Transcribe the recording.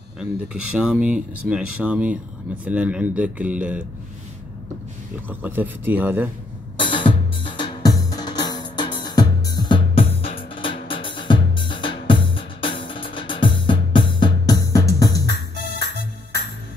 عندك الشامي، اسمع الشامي مثلا، عندك القطفتي هذا.